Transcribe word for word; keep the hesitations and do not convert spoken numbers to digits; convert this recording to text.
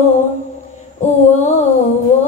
Oh, oh.